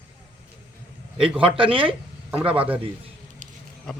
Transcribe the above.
এই ঘরটা নিয়েই আমরা বাধা দিয়েছি।